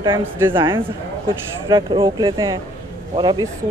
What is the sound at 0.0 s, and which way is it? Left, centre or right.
Speech, centre.